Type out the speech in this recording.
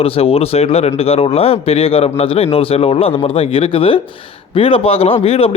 ஒரு சைடில் 2 கார் ஓடலாம், பெரிய கார் அப்படின்னாச்சுன்னா இன்னொரு சைடில் ஓடலாம். அந்த மாதிரி தான் இருக்குது. வீடை பார்க்கலாம். வீடு அப்படி.